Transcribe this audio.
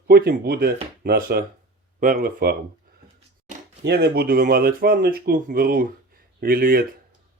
Потім буде наша Перлефарб. Я не буду вимазати ванночку, беру вельвет.